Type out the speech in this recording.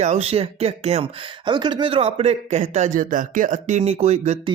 આવશે કે કેમ? હવે ખેડૂત મિત્રો, આપણે કહેતા જ હતા કે અતિની કોઈ ગતિ.